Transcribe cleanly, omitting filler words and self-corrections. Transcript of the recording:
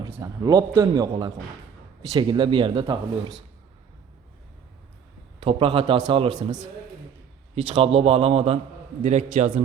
Yani. Lop dönmüyor kolay kolay. Bir şekilde bir yerde takılıyoruz. Toprak hatası alırsınız. Hiç kablo bağlamadan direkt cihazın.